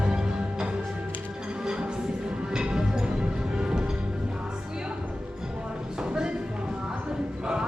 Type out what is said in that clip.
Так, сідайте. Дякую. Бери два, бери два.